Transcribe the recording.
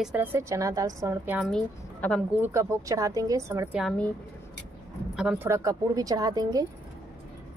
इस तरह से चना दाल समर्पयामी। अब हम गुड़ का भोग चढ़ा देंगे, समर्पयामी। अब हम थोड़ा कपूर भी चढ़ा देंगे।